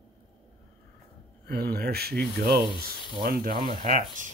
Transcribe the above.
And there she goes, one down the hatch.